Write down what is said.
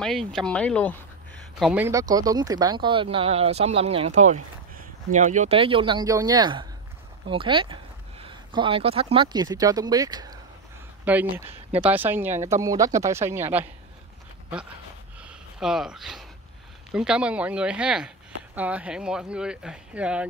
Mấy trăm mấy luôn. Còn miếng đất của Tuấn thì bán có 65 ngàn thôi. Nhờ vô té vô lăng vô nha. Ok. Có ai có thắc mắc gì thì cho Tuấn biết. Đây người ta xây nhà, người ta mua đất, người ta xây nhà đây. Đó. Tuấn cảm ơn mọi người ha. Hẹn mọi người.